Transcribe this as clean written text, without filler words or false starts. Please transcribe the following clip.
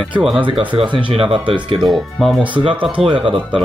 今日はなぜか菅選手いなかったですけど、まあもう菅か東也かだったら。